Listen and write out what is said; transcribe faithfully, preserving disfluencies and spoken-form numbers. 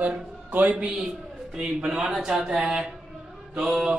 अगर कोई भी बनवाना चाहता है तो।